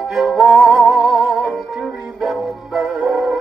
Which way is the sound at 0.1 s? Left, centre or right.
Centre.